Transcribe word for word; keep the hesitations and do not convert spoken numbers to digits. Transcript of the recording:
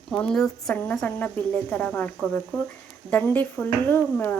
ಒಂದು ಸಣ್ಣ ಸಣ್ಣ ಬಿಲ್ಲೆ ಥರ ಮಾಡ್ಕೋಬೇಕು. ದಂಡಿ ಫುಲ್ಲು.